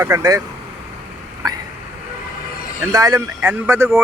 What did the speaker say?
ഉണ്ട്. എന്തായാലും 80 കോടി.